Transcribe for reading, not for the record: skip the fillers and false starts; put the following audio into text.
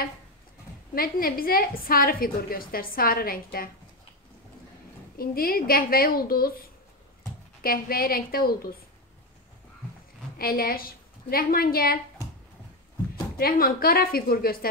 Mədinə, bizə sarı fiqur göstər, sarı rəngdə. İndi qəhvəyi ulduz. Qəhvəyi rəngdə ulduz. Əyləş. Rəhman, gəl. Rəhman, qara fiqur göstər.